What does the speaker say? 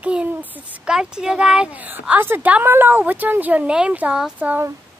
And subscribe to you guys. Also, down below which one's your names also.